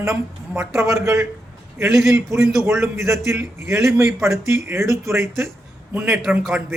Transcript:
மற்றவர்கள் எளிதில் புரிந்து கொள்ளும் விதத்தில் எளிமைப்படுத்தி எடுத்துரைத்து முன்னேற்றம் காண்பேன்.